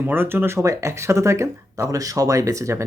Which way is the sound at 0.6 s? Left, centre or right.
Right.